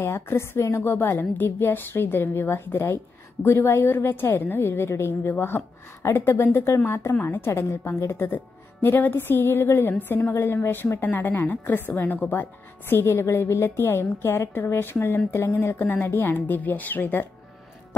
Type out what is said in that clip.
Chris വേണുഗോപാലും ദിവ്യ ശ്രീധരും വിവാഹിതരായി. ഗുരുവായൂർ വെച്ചായിരുന്നു ഇരുവരുടെയും വിവാഹം. അടുത്ത ബന്ധുക്കൾ മാത്രമാണ് ചടങ്ങിൽ പങ്കെടുത്തത്. നിരവധി സീരിയലുകളിലും സിനിമകളിലും വേഷമിട്ട നടനാണ് ക്രിസ് വേണുഗോപാൽ. സീരിയലുകളിൽ വില്ലത്തിയായും ക്യാരക്ടർ വേഷങ്ങളിലും തിളങ്ങി നിൽക്കുന്ന നടിയാണ് ദിവ്യ ശ്രീധർ.